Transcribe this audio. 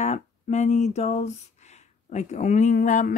That many dolls, like owning that